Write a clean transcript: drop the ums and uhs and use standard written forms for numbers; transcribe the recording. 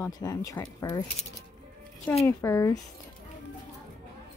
Onto that and try it first. Try it first.